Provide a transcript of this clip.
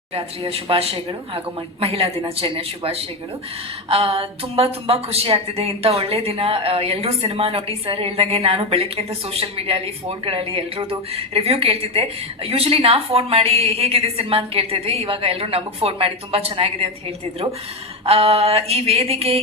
ರಾತ್ರಿಯ ಶುಭಾಶಯಗಳು ಹಾಗೂ ಮಹಿಳಾ ದಿನಾಚರಣೆಯ ಶುಭಾಶಯಗಳು. ತುಂಬಾ ತುಂಬಾ ಖುಷಿ ಆಗ್ತಿದೆ ಇಂಥ ಒಳ್ಳೆ ದಿನ. ಎಲ್ಲರೂ ಸಿನಿಮಾ ನೋಡಿ. ಸರ್ ಹೇಳ್ದಂಗೆ ನಾನು ಬೆಳಗ್ಗೆಯಿಂದ ಸೋಷಿಯಲ್ ಮೀಡಿಯಾಲಿ, ಫೋನ್ಗಳಲ್ಲಿ ಎಲ್ರದ್ದು ರಿವ್ಯೂ ಕೇಳ್ತಿದ್ದೆ. ಯೂಶಲಿ ನಾ ಫೋನ್ ಮಾಡಿ ಹೇಗಿದೆ ಸಿನಿಮಾ ಅಂತ ಕೇಳ್ತಿದ್ವಿ. ಇವಾಗ ಎಲ್ಲರೂ ನಮಗೆ ಫೋನ್ ಮಾಡಿ ತುಂಬಾ ಚೆನ್ನಾಗಿದೆ ಅಂತ ಹೇಳ್ತಿದ್ರು. ಈ ವೇದಿಕೆ.